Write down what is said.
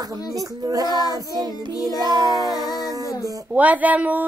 مثلها في البلاد. وثمود.